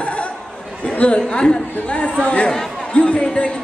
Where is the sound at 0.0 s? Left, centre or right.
Left.